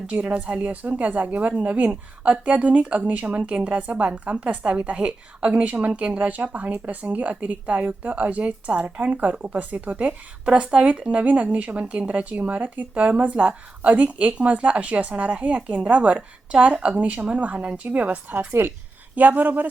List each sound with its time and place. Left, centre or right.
0.1 s speech: right
18.3 s a woman's voice: right
19.1 s a man's voice: right